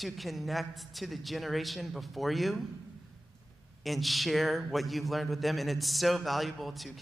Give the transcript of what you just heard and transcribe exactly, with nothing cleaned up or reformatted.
to connect to the generation before you and share what you've learned with them. And it's so valuable to